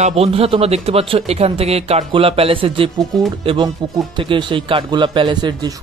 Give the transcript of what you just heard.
বন্ধুরা, তোমরা দেখতে পাচ্ছ এখান থেকে কাঠগোলা প্যালেসের যে পুকুর এবং পুকুর থেকে সেই কাঠগোলা প্যালেসের যে